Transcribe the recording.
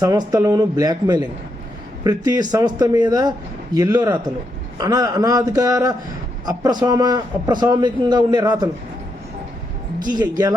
సంస్థలోనూ blackmailing, ప్రతి సంస్థ మీద ఎల్లో రాతలు, అనాధికార అప్రస్వామికంగా ఉండే రాతలు. ఎలా?